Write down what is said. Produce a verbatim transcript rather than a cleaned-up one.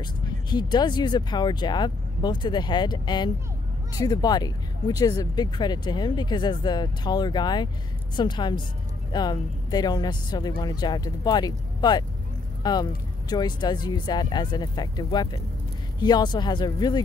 He does use a power jab, both to the head and to the body, which is a big credit to him because as the taller guy, sometimes um, they don't necessarily want to jab to the body, but um, Joyce does use that as an effective weapon. He also has a really